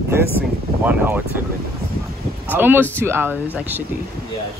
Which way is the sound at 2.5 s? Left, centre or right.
Centre.